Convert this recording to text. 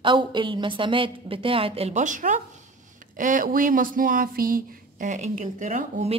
أو المسامات بتاعة البشرة، ومصنوعة في إنجلترا ومن.